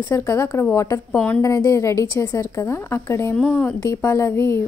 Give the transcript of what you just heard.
చూసారు కదా, అక్కడ వాటర్ పాండ్ అనేది రెడీ చేశారు కదా, అక్కడేమో దీపాలు అవి.